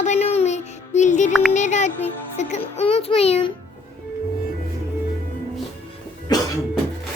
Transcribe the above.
Abone olmayı, bildirimleri açmayı sakın unutmayın.